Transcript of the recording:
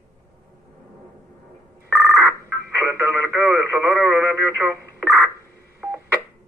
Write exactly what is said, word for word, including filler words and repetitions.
Frente al mercado del Sonora, Aurora ocho.